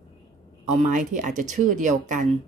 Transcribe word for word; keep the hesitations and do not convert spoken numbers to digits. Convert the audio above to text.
เอาไม้ที่อาจจะชื่อเดียวกัน